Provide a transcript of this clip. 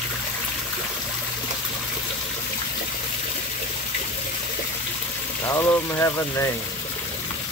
All of them have a name.